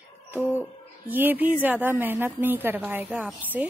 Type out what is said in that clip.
तो ये भी ज़्यादा मेहनत नहीं करवाएगा आपसे।